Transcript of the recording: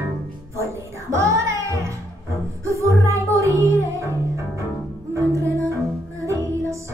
Folle d'amore, vorrei morire, mentre la luna di lassù.